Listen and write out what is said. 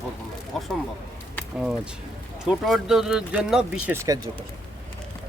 পারবো না, অসম্ভব। ও আচ্ছা। ছোটদের জন্য বিশেষ কার্যকর।